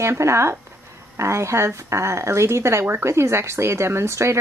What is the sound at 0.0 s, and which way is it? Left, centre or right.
A woman's voice, right.